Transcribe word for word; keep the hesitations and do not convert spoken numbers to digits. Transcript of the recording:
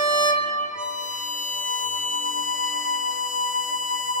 (no speech)